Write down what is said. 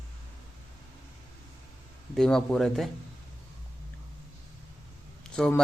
దిమాపూర్ అయితే. సో.